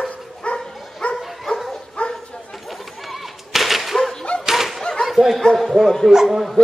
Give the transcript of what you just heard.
5, 4, 3, 2, 1, 0.